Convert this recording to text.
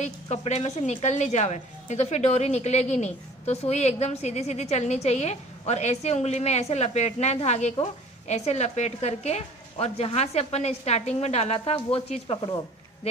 कपड़े में से निकल नहीं जावे, नहीं तो फिर डोरी निकलेगी नहीं। तो सुई एकदम सीधी सीधी चलनी चाहिए और ऐसे उंगली में ऐसे लपेटना है धागे को, ऐसे लपेट करके, और जहाँ से अपन ने स्टार्टिंग में डाला था वो चीज़ पकड़ो। अब।